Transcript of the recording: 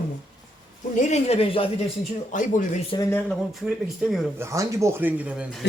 Bu ne rengine benziyor affedersin şimdi ayıp oluyor beni sevenlerine bunu küfür etmek istemiyorum. Hangi bok rengine benziyor?